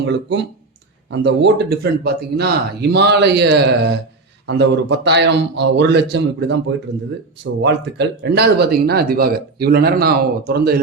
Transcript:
உங்களுக்கும் அந்த ஓட்டு டிஃப்ரெண்ட் பார்த்தீங்கன்னா இமாலய அந்த ஒரு 10,000 1 லட்சம் இப்படி தான் போயிட்டு இருந்தது. ஸோ வாழ்த்துக்கள். ரெண்டாவது பார்த்தீங்கன்னா திவாகர். இவ்வளோ நேரம் நான் திறந்த.